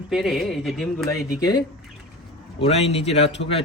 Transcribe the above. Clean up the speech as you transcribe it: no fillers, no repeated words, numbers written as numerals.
পেরে এই যে ডিমগুলা এদিকে ওরাই নিজেরা ঠোকরায়।